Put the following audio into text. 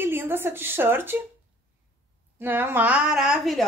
Que linda essa t-shirt, né? Maravilhosa.